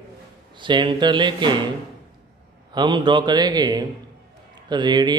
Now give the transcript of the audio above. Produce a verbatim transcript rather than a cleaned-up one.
Centre लेके हम draw करेंगे रेडियस।